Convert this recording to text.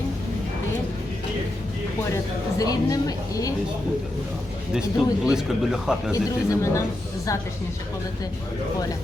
Ти поряд з рідними і Десь тут, да. Десь тут близько біля хати, а і зайти не можу. друзями нам затишніше, коли ти поряд.